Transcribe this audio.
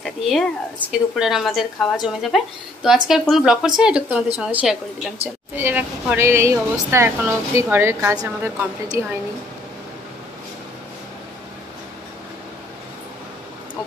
দিয়ে আজকে দুপুরের আমাদের খাওয়া জমে যাবে। তো আজকে আর কোনো ব্লগ করছি না, এটুকু তোমাদের সঙ্গে শেয়ার করে দিলাম। চলো, তো এই দেখো ঘরের এই অবস্থা, এখনো অবধি ঘরের কাজ আমাদের কমপ্লিটই হয়নি।